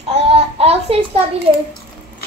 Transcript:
I'll say stop here.